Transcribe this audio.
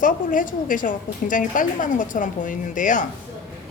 서브를 해주고 계셔갖고 굉장히 빨리 마는 것처럼 보이는데요.